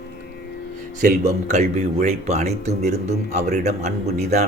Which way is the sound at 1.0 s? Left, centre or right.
Right.